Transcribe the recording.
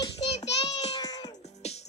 To dance.